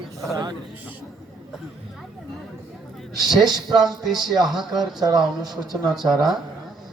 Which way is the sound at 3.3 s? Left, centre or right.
Right.